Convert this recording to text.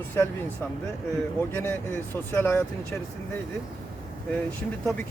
Sosyal bir insandı. O gene sosyal hayatın içerisindeydi. Şimdi tabii ki.